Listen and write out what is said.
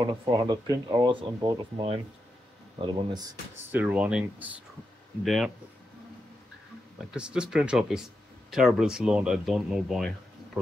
400 print hours on both of mine. The other one is still running there. Like this print job is terribly slow and I don't know why.